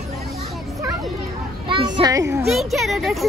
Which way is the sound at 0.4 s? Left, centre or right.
Centre.